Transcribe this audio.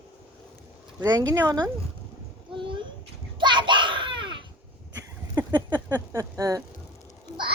Rengi ne onun? Bunun pembe.